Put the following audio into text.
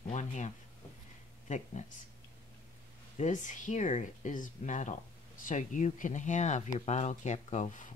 1/2 thickness. This here is metal, so you can have your bottle cap go